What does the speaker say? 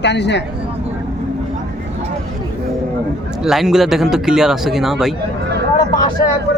লাইনগুলো দেখেন তো ক্লিয়ার আছে কি না ভাই।